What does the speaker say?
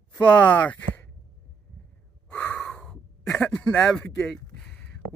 Fuck. Navigate.